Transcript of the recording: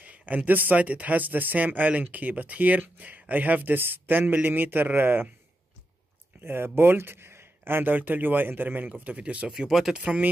And this side it has the same Allen key, but here I have this 10 millimeter bolt, and I'll tell you why in the remaining of the video. So if you bought it from me,